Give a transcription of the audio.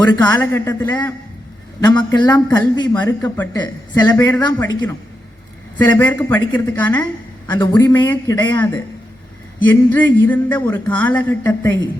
ஒரு காலகட்டத்தில் நமக்கெல்லாம் கல்வி மறுக்கப்பட்டு சில பேர் தான் படிக்கணும், சில பேருக்கு படிக்கிறதுக்கான அந்த உரிமையே கிடையாது என்று இருந்த ஒரு காலகட்டத்தை.